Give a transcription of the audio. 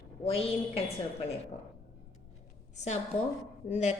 ஒய்ன்னு consider பண்ணியிருக்கோம். So அப்போது இந்த